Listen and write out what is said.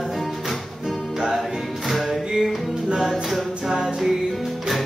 แต่ยิ่งเธอยิ้มและทำท่าทียัง